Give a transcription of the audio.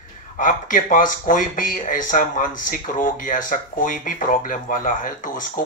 आपके पास कोई भी ऐसा मानसिक रोग या ऐसा कोई भी प्रॉब्लम वाला है तो उसको।